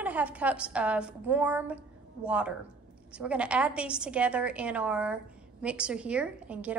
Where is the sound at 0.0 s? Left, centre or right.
Centre.